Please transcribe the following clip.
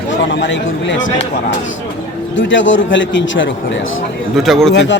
শোন, আমার এই গরুগুলো স্টক করা আছে। দুইটা গরু খালি 300-এর উপরে আছে। দুইটা গরু। 2000।